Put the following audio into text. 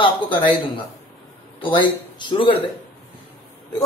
आपको करा ही दूंगा। तो भाई शुरू कर दे। देखो।